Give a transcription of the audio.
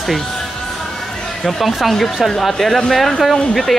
Yung pang samgyupsal ate. Alam, meron kayong butane.